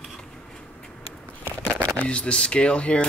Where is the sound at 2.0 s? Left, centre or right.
Left.